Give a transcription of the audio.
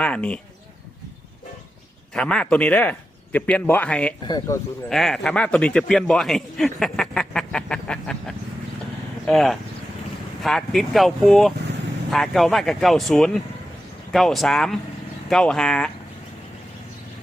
มานี่ ถามาตัวนี้เด้อจะเปลี่ยนเบาะให้ 90ไง เออถามาตัวนี้จะเปลี่ยนเบาะให้ เออ ถ้าติดเก้าปู ถ้าเก้ามากกับ90 93 95